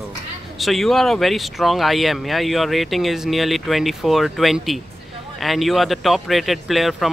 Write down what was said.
So you are a very strong IM, yeah? Your rating is nearly 2420, and you are the top rated player from